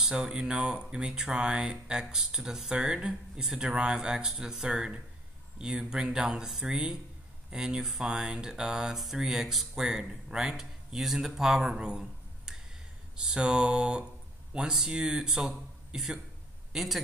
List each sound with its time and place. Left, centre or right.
0.0 s speech: centre